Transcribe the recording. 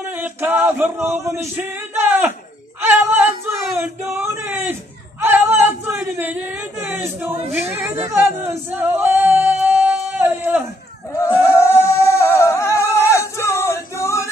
قاف الروغ مشينا على الظل دوني على الظل منيدس توفيد غد سوايا.